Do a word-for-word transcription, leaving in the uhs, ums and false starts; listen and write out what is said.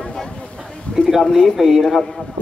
กิจกรรมนี้ฟรีนะครับ